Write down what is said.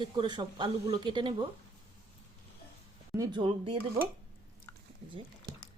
করে সব আলুগুলো কেটে নেব। ঝোল দিয়ে দেবো। যে।